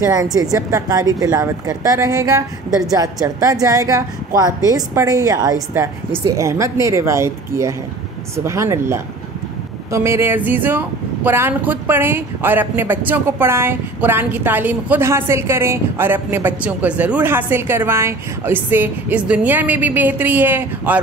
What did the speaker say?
चुनांचे जब तक कारी तिलावत करता रहेगा दर्जात चढ़ता जाएगा, ख्वाह तेज़ पढ़े या आहिस्ता। इसे अहमद ने रिवायत किया है। सुबहान अल्लाह। तो मेरे अजीज़ों, कुरान खुद पढ़ें और अपने बच्चों को पढ़ाएं। कुरान की तालीम खुद हासिल करें और अपने बच्चों को ज़रूर हासिल करवाएं। इससे इस दुनिया में भी बेहतरी है और।